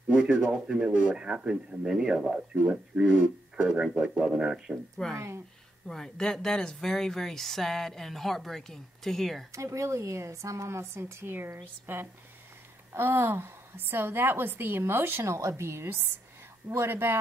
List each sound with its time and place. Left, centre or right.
0.1 s a sound: right
0.5 s speech: centre
5.1 s a woman's voice: right
5.9 s speech: centre
9.5 s a woman's voice: right
15.2 s a woman's voice: right